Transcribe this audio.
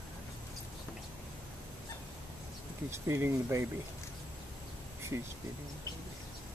He's feeding the baby. She's feeding the baby.